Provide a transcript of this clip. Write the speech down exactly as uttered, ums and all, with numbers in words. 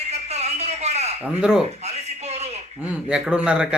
కార్యకర్తలు అందరూ కూడా అందరూ అలసిపోరు. ఉమ్, ఎక్కడున్నారా?